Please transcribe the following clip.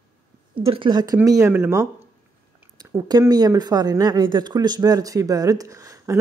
درت لها كمية من الماء وكمية من الفارينه، يعني درت كلش بارد في بارد.